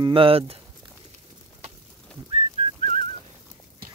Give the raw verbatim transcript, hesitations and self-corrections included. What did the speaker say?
محمد.